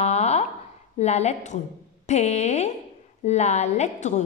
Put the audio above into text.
La lettre P, la lettre.